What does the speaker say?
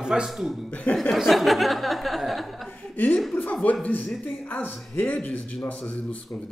Faz tudo. Faz tudo. É. E, por favor, visitem as redes de nossas ilustres convidadas.